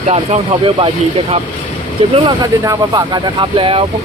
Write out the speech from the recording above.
ตามช่อง Travel by P นะครับเก็บเรื่องราวการเดินทางมาฝากกันนะครับ แล้วพบ